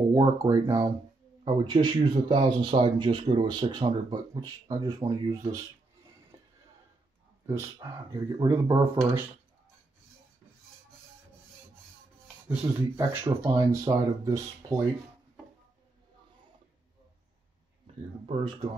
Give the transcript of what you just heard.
Work right now. I would just use the 1,000 side and just go to a 600, but I just want to use this. I'm gonna get rid of the burr first. This is the extra fine side of this plate. Okay, the burr's gone.